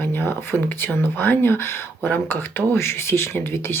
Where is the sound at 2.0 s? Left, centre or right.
Left.